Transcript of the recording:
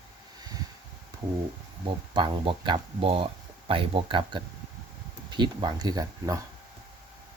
ผู้บ่ปังบ่กลับบ่ไปบ่กลับก็ ผิดหวังคือกันเนาะ